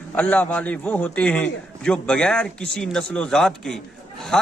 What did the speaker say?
अल्लाह वाले वो होते हैं जो बगैर किसी नस्ल ज़ात के।